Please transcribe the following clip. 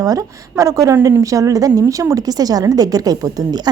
వారు మరొక 2 నిమిషాలు లేదా నిమిషం ఉడికిస్తే చాలని దగ్గరికి అయిపోతుంది.